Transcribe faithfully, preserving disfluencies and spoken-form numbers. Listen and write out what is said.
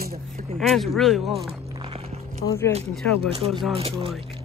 And it's really long. I don't know if you guys can tell, but it goes on for like.